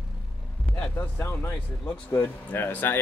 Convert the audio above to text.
Yeah, it does sound nice. It looks good. Yeah,